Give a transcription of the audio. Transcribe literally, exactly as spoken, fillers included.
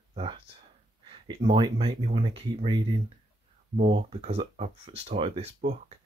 that it might make me want to keep reading more because I've started this book.